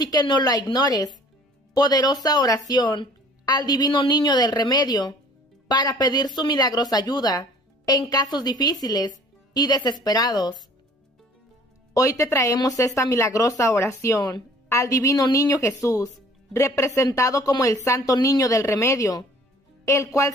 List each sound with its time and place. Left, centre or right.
0.0 s speech: left
2.7 s a woman's voice: left
4.2 s a woman's voice: left
11.9 s speech: left